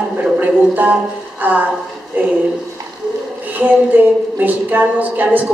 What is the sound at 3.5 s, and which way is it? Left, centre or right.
Speech, right.